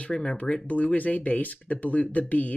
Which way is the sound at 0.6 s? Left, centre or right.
Left.